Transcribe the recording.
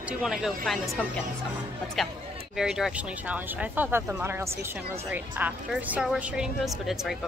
Do want to go find this pumpkin, so let's go. Very directionally challenged. I thought that the monorail station was right after Star Wars Trading Post, but it's right